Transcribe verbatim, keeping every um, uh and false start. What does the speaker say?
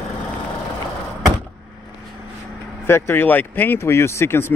Factory-like paint, we use Sikkens.